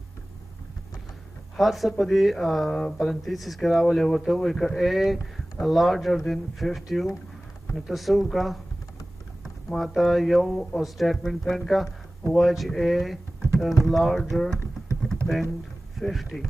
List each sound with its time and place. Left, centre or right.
1.6 s speech: centre
9.7 s speech: centre
16.0 s speech: centre